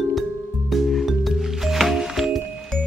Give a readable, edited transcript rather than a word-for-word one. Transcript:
(no speech)